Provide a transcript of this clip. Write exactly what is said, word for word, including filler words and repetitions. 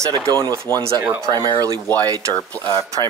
Instead of going with ones that were primarily white or uh, primarily